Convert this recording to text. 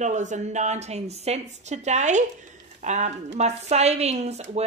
$19 today. My savings were